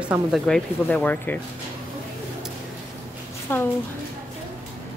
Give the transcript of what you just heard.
Some of the great people that work here. So.